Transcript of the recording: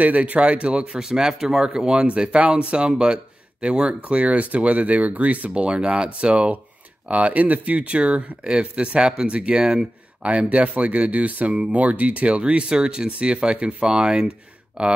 They tried to look for some aftermarket ones. They found some, but they weren't clear as to whether they were greasable or not. So in the future, if this happens again, I am definitely going to do some more detailed research and see if I can find